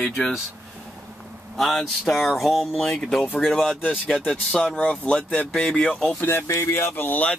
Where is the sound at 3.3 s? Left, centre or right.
Centre.